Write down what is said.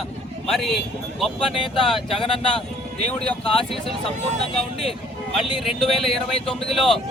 మరి గొప్ప నేత జగనన్న దేవుడి యొక్క ఆశీస్సులు సంపూర్ణంగా ఉండి మళ్ళీ 2029లో.